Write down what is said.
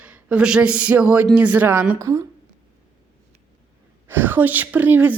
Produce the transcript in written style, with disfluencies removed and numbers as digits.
Вже сьогодні зранку? Хоч привід.